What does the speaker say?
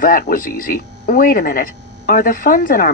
That was easy. Wait a minute. Are the funds in our